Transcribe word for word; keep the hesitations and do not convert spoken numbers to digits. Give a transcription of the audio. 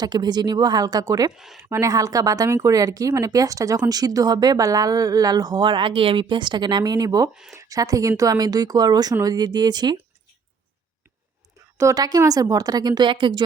ভেজে নিব হালকা করে, মানে হালকা বাদামি করে আর কি। মানে পেঁয়াজটা যখন সিদ্ধ হবে বা লাল লাল হওয়ার আগে আমি পেঁয়াজটাকে নামিয়ে নিব। সাথে কিন্তু আমি দুই কোয়া রসুনও দিয়ে দিয়েছি। তো টাকি মাছের ভর্তাটা কিন্তু এক একজন।